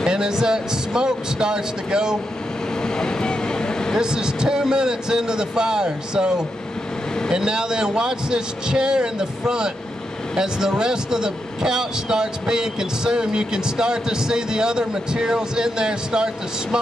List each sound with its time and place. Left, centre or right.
0.0 s speech: centre
2.8 s vehicle: centre
4.0 s a man's voice: centre